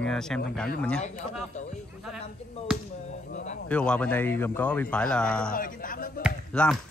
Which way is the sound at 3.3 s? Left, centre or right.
Left.